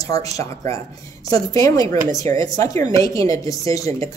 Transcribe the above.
Heart chakra. So the family room is here. It's like you're making a decision to